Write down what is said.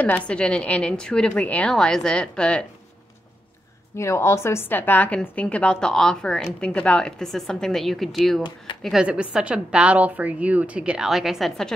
Message and intuitively analyze it, but, you know, also step back and think about the offer and think about if this is something that you could do, because it was such a battle for you to get out. Like I said, such a